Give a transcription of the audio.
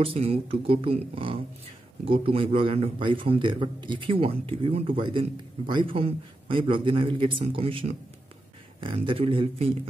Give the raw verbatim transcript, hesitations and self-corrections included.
Forcing you to go to uh, go to my blog and buy from there. But if you want, if you want to buy, then buy from my blog, then I will get some commission and that will help me.